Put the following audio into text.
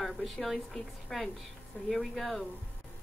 But she only speaks French, so here we go.